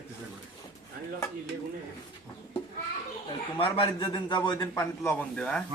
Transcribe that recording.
তোমার বাড়ির যেদিন যাবো ওই দিন পানিতে লবণ দেও। হ্যাঁ।